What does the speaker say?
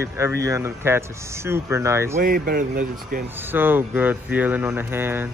Every year on the cats is super nice. Way better than lizard skin. So good feeling on the hand.